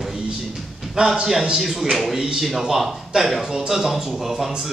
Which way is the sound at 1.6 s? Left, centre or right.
Centre.